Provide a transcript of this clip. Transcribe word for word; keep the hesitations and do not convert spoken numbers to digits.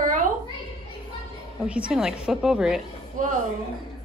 Oh, he's gonna like flip over it. Whoa.